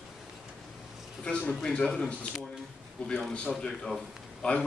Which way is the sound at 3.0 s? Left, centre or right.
Left.